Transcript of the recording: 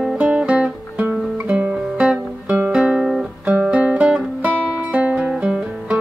(no speech)